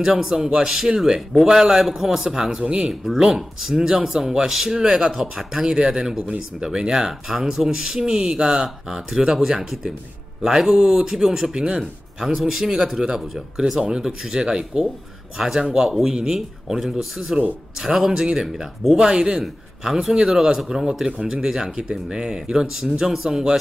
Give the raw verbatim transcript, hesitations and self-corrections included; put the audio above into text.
진정성과 신뢰, 모바일 live commerce 방송이 물론 진정성과 신뢰가 더 바탕이 돼야 되는 부분이 있습니다. 왜냐? 방송 심의가 아, 들여다보지 않기 때문에. 라이브 티비 홈쇼핑은 방송 심의가 들여다보죠. 그래서 어느 정도 규제가 있고 과장과 오인이 어느 정도 스스로 자가검증이 됩니다. 모바일은 방송에 들어가서 그런 것들이 검증되지 않기 때문에 이런 진정성과